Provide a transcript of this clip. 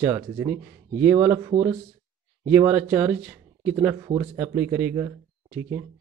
Charges, यानी ये वाला फोर्स, ये वाला चार्ज कितना फोर्स अप्लाई करेगा, ठीक है।